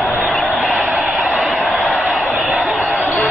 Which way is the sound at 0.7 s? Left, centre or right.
Centre.